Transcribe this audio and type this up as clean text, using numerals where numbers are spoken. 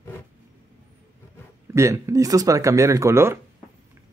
Bien, ¿listos para cambiar el color?